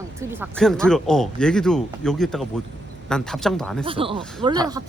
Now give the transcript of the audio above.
들이닥치는 그냥 들어. 얘기도 여기에다가 뭐 난 답장도 안 했어. 거야? 원래.